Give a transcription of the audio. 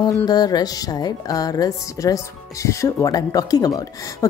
On the Restscheid, what I'm talking about.